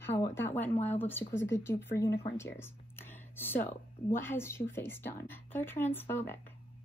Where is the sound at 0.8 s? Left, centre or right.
Centre.